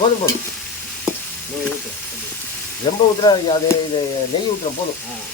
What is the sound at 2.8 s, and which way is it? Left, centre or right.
Speech, centre.